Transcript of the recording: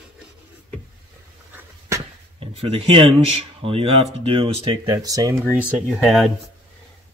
And for the hinge, all you have to do is take that same grease that you had.